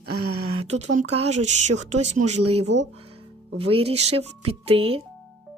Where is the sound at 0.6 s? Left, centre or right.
Right.